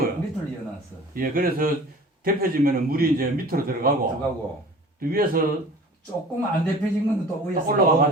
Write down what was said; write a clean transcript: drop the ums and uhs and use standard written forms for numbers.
밑으로 이어놨어. 예, 그래서 데펴지면은 물이 이제 밑으로 들어가고 들어가고 또 위에서 조금 안 데펴진 건 또 위에서 올라가가지고.